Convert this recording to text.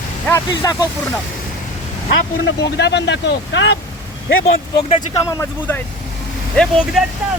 हे ऑफिस दाखव पूर्ण, हा पूर्ण बोगदा पण दाखव. का हे बोगद्याची कामं मजबूत आहेत. हे बोगद्याचा.